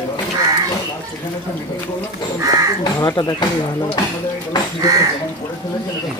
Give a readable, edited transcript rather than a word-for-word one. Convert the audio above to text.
ধরাটা দেখালে ভালো।